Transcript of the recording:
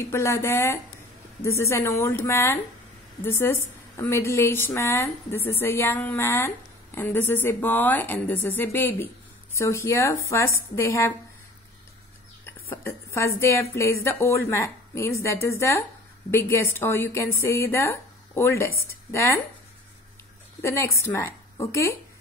People are there. This is an old man, this is a middle-aged man, this is a young man, and this is a boy, and this is a baby. So here first they have placed the old man, means that is the biggest, or you can say the oldest. Then the next man. Okay.